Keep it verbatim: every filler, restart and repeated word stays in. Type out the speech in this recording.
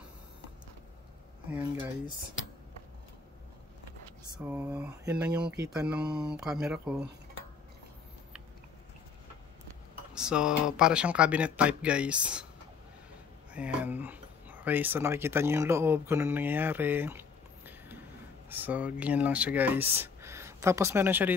Ayan guys. So, yan lang yung kita ng camera ko. So, para siyang cabinet type guys. Ayan. Okay, so nakikita niyo yung loob kung ano nangyayari. So, ganyan lang siya guys. Tapos meron siya rito.